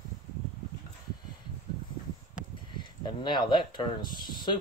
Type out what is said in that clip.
And now that turns